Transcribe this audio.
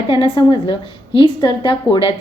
त्यांना समजलं, हीच तर त्या कोड्यात.